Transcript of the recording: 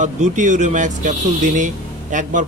দুটি Uromax capsule দিনে একবার।